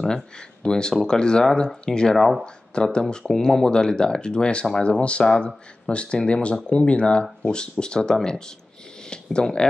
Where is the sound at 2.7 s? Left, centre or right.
Left.